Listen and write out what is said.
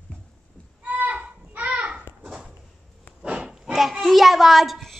Te hülye vagy!